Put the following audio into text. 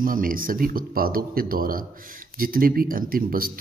में सभी उत्पादकों के द्वारा जितने भी अंतिम वस्तु।